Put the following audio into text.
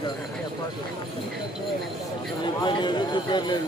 Repair లేదు.